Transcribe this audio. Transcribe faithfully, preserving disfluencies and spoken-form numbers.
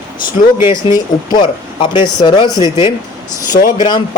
Slow ગેસની ઉપર આપણે સરસ રીતે સો ગ્રામ.